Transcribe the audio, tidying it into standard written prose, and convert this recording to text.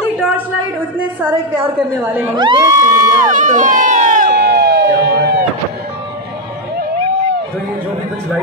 Torch light उतने सारे प्यार करने वाले हमें देख रहे हैं यार। तो क्या बात है। तो ये जो भी कुछ।